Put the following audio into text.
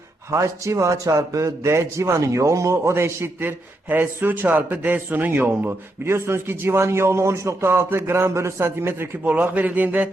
H civa çarpı D civanın yoğunluğu, o da eşittir H su çarpı D sunun yoğunluğu. Biliyorsunuz ki civanın yoğunluğu 13.6 gram bölü santimetre küp olarak verildiğinde.